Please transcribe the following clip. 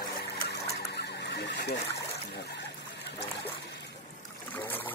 Еще.